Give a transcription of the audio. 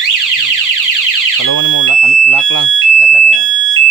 Palungan mo lock lang. Lock lang, oh.